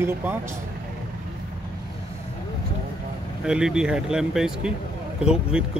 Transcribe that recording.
05 LED headlamp है इसकी, with.